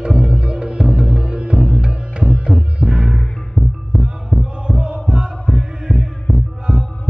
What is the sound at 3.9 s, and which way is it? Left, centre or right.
Heart murmur, right.